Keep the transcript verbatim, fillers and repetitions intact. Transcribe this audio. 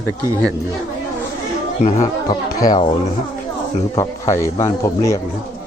ตะกี้เห็นอยู่ นะฮะผักแผ่วนะฮะหรือผักไผ่บ้านผมเรียกนะฮะ